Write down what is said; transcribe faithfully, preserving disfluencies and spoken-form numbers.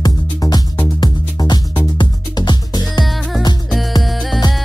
La la la la.